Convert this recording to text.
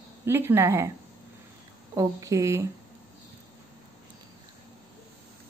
लिखना है। ओके।